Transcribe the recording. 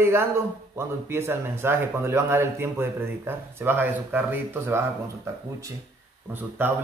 Llegando cuando empieza el mensaje, cuando le van a dar el tiempo de predicar. Se baja de su carrito, se baja con su tacuche, con su tabla.